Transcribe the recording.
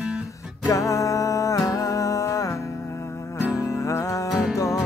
Κάτω.